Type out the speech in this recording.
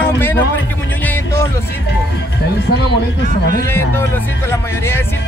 Más o menos, pero es que Muñoña hay en todos los circos. Ahí están los boletos a la venta. En todos los circos, la mayoría de circos.